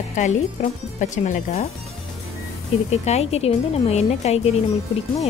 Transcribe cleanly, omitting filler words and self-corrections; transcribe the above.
தக்காளி, அப்புறம் பச்சை மிளகாய். இதுக்கு காய்கறி வந்து நம்ம என்ன காய்கறி நம்மளுக்கு பிடிக்குமோ.